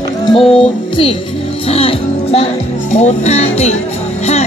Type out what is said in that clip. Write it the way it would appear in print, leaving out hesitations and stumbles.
4 gì 2 3 4 2 gì 2.